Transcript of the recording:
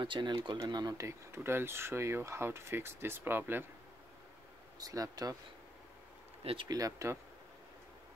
My channel called Nanotech. Today I'll show you how to fix this problem. This laptop, HP laptop.